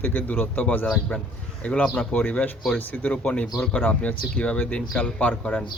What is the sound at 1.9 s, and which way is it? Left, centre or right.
Speech, left.